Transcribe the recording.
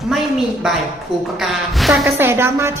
ไม่มีใบผู้ประกาศ จากกระแสดราม่า